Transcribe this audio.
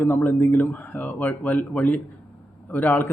നമ്മൾ എന്തെങ്കിലും വഴി ഒരാൾക്ക്.